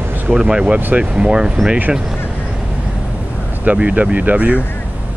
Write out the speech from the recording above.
Just go to my website for more information. It's www.